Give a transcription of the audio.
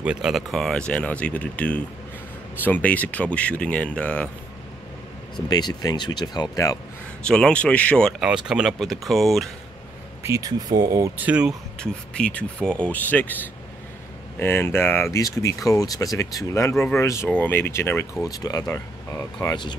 With other cars, and I was able to do some basic troubleshooting and some basic things which have helped out. So long story short, I was coming up with the code P2402 to P2406, and these could be codes specific to Land Rovers or maybe generic codes to other cars as